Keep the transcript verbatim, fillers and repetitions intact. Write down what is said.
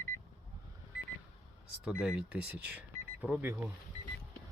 сто дев'ять тисяч пробігу.